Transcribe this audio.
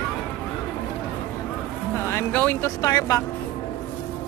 I'm going to Starbucks.